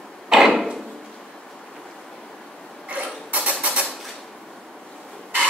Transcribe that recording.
(no speech)